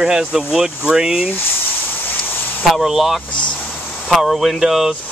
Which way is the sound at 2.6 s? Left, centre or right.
Centre.